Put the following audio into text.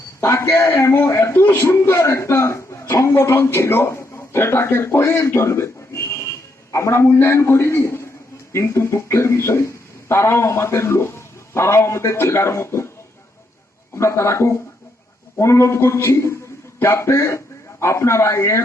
তাকে এমন এত সুন্দর একটা সংগঠন ছিল, সেটাকে কয়েকজন ব্যক্তি আমরা মূল্যায়ন করিনি, কিন্তু দুঃখের বিষয় তারাও আমাদের লোক, তারাও আমাদের ছেলের মতো। আমরা তারাকেও অনুরোধ করছি যাতে আপনারা।